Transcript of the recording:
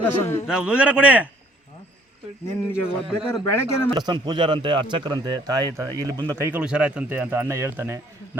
ನಾವು ಕೊಡಿ. ನಿನ್ಗೆ ಬೇಕಾದ್ರೆ ಬೆಳಗ್ಗೆ. ದೇವಸ್ಥಾನ ಪೂಜಾರಂತೆ, ಅರ್ಚಕರಂತೆ, ತಾಯಿ ಇಲ್ಲಿ ಬಂದು ಕೈಕಾಲು ಹುಷಾರಾಯ್ತಂತೆ ಅಂತ ಅಣ್ಣ ಹೇಳ್ತಾನೆ.